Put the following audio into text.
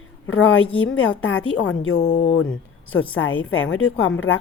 รอยยิ้มแววตาที่อ่อนโยน สดใสแฝงไว้ด้วยความรัก